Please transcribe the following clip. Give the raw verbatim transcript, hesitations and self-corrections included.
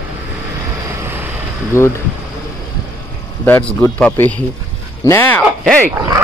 Good, that's good puppy. Now, hey.